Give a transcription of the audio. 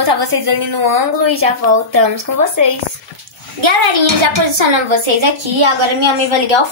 Botar vocês ali no ângulo e já voltamos com vocês. Galerinha, já posicionamos vocês aqui. Agora minha mãe vai ligar o